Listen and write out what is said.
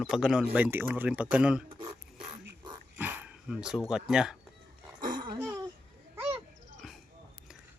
Pag ganun, 21 rin pag ganun. Sukat niya.